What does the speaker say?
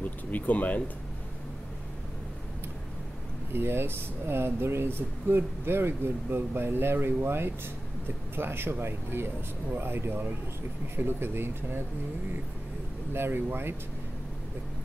Would recommend? Yes, there is a good, very good book by Larry White, The Clash of Ideas or Ideologies. If you look at the internet, Larry White, The